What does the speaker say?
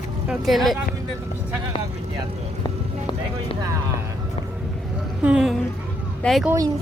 이렇게 가고 있는데 또 기차가 가고 있냐 또. 레고 인사. 레고.